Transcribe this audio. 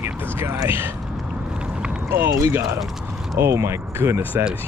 Get this guy. Oh, we got him. Oh my goodness, that is